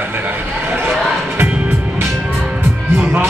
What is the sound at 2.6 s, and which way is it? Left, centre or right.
Music, right.